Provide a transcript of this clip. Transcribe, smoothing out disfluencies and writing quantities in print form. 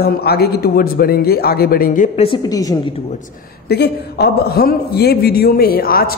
हम आगे की टूवर्ड्स बढ़ेंगे, आगे बढ़ेंगे प्रेसिपिटेशन की टूवर्ड्स। ठीक है, अब हम ये वीडियो में आज